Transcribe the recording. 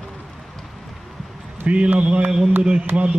Fehlerfreie Runde durch Quattro.